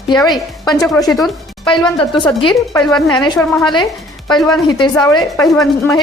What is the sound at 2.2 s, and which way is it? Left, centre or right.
A woman's voice, centre.